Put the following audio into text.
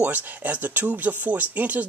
As the tubes of force enters.